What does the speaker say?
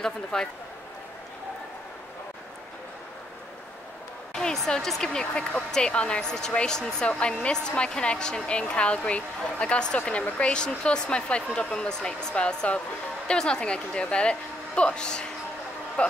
Loving the vibe. Hey, so just giving you a quick update on our situation. So I missed my connection in Calgary. I got stuck in immigration, plus my flight from Dublin was late as well, so there was nothing I can do about it. But